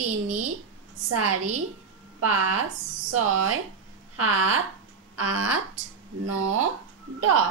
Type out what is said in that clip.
3, 4, 5, 6, 7, 8, 9, 10।